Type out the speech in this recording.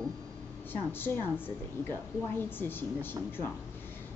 像这样子的一个 Y 字形的形状。